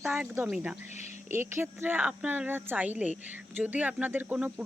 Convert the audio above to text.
তা একদমই না। এক্ষেত্রে আপনারা চাইলে যদি আপনাদের কোনো